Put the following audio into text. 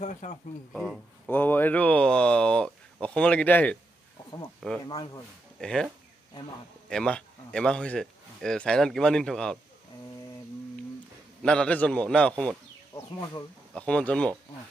অঁ, হ'ব হ'ব। এইটো অসমলৈ কেতিয়া আহিল? অসমত এমাহ হ'ল। হে? এমাহ। এমাহ হৈছে। চাইনাত কিমান দিন থকা হ'ল? না তাতে জন্ম না অসমত? অসমত হ'ল। অসমত জন্ম।